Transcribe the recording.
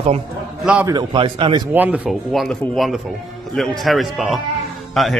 Lovely little place, and this wonderful, wonderful, wonderful little terrace bar out here.